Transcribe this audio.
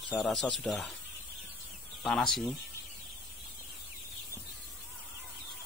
Saya rasa sudah panas ini.